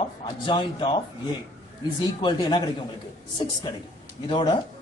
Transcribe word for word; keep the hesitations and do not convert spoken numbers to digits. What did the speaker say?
Adjoint of A is equal to என்ன கிடைக்கும் உங்களுக்கு? சிக்ஸ் கிடைக்கும். இதோட.